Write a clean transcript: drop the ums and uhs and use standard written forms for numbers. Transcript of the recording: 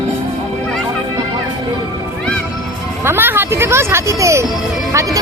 মামা হাতিতে বস, হাতিতে হাতিতে।